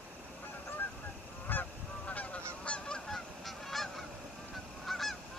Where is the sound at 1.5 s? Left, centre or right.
Left.